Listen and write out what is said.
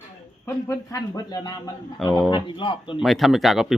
เพิ่นคั่นเบิดแล้วนะ มัน โอ้ เอามาคั่นอีกรอบตัวนี้ ไม่ ถ้าไม่กะก็เป็น